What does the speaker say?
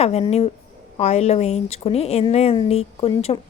అవన్నీ ఆయిల్లో వేయించుకుని ఏంటండి కొంచెం.